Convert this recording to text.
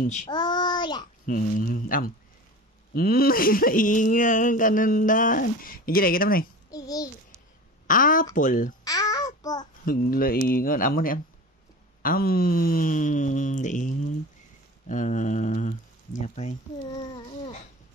Ola. Am. Laingan, kanendan. Iji, kita mo na eh. Apple. Apple. Laingan. Amo ni am. Am. Laingan. Nia pay.